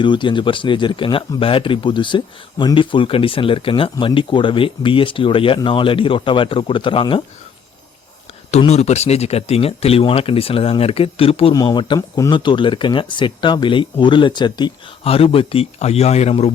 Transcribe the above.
25% இருக்குங்க. பேட்டரி புதுசு. வண்டி ஃபுல் கண்டிஷனில் இருக்குங்க. வண்டி கூடவே பிஎஸ்டியுடைய 4 அடி ரொட்டவேட்டர் கொடுத்துறாங்க. 90% கத்திங்க. தெளிவான கண்டிஷனில் தாங்க இருக்குது. திருப்பூர் மாவட்டம் குன்னத்தூரில் இருக்குங்க. செட்டா விலை 1,65,000 ரூபாய்.